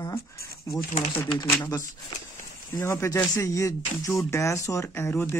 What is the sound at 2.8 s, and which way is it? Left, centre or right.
Speech, left.